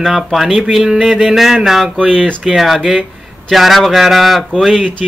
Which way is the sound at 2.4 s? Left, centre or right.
Centre.